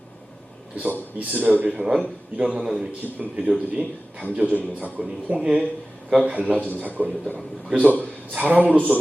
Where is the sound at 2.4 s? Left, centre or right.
Right.